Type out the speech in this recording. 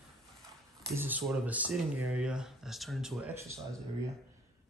This is sort of a sitting area that's turned into an exercise area.